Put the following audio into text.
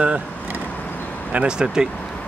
Anesthetic.